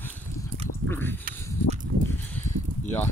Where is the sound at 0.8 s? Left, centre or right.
Centre.